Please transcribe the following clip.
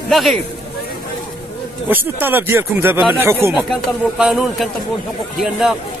لا غير. وشنو الطلب ديالكم دابا من الحكومة؟ كنطلبوا القانون، كنطلبوا الحقوق ديالنا.